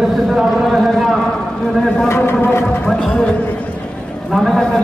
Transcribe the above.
से आग्रह रहेगा कि उन्हें सादरपूर्वक मंच से लाने का।